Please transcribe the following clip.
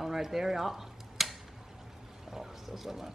One right there, y'all. Oh, still so much.